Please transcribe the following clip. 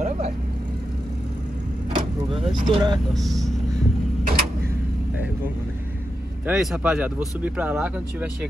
Agora vai. O problema é estourar. Nossa. É, vamos, né? Então é isso, rapaziada. Vou subir pra lá quando tiver chegando.